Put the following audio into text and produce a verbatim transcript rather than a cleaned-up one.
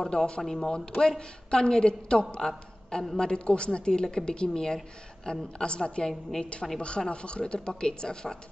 Dae van die maand oor, kan jy dit top up. Um, maar dit kos natuurlik 'n bietjie meer um, as wat jy net van die begin af 'n groter pakket sou vat.